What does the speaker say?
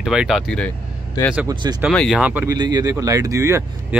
White आती रहे। तो ऐसा कुछ सिस्टम है। यहाँ पर भी ये देखो लाइट दी हुई है।